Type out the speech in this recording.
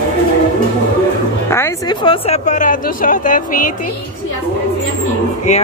Aí se for separado o short é 20. 20 e as pecinhas 15. E